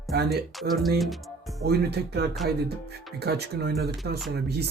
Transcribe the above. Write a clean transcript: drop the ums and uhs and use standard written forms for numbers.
Yani örneğin oyunu tekrar kaydedip birkaç gün oynadıktan sonra bir his.